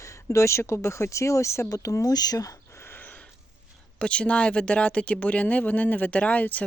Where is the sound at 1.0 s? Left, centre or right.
Left.